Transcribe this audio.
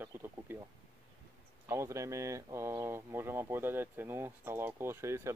Takúto kúpil. Samozrejme, môžem vám povedať aj cenu, stála okolo 60